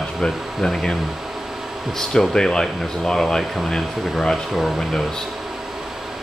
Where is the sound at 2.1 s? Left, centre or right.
Centre.